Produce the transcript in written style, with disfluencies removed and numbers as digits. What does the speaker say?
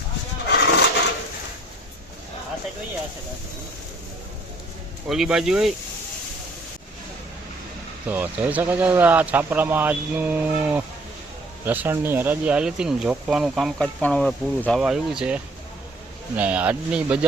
આ સાઈડ હોઈએ, આ સાઈડ, આ સાઈડ. ઓલી બાજુ હોય. તો જોઈ શકો છો, હવે આ છાપરામાં આજનું લસણની હરાજી હાલી હતી ને જોખવાનું કામકાજ પણ હવે પૂરું થવા આવ્યું છે ને આજની બજાર.